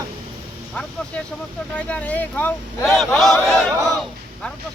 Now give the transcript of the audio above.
ভারতবর্ষের সমস্ত ড্রাইভার এক হও। ভারতবর্ষ।